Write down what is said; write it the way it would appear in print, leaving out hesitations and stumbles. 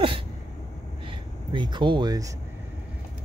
Be cool is.